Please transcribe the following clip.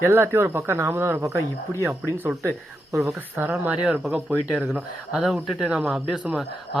எல்லாத்தையும் ஒரு பக்கம் நாம தான் ஒரு பக்கம் இப்படி அப்படின்னு சொல்லிட்டு ஒரு பக்கம் சர மாதிரியே ஒரு பக்கம் போயிட்டே இருக்கணும். அதை விட்டுட்டு நம்ம அப்படியே சும்மா.